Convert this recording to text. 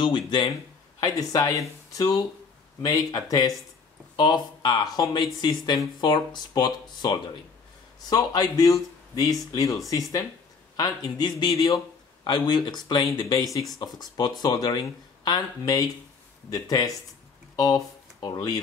Do with them, I decided to make a test of a homemade system for spot soldering. So I built this little system, and in this video I will explain the basics of spot soldering and make the test of our little.